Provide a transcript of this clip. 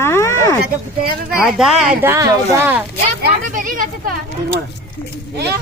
আদা আদা আদা। বেরিয়ে গেছে তো।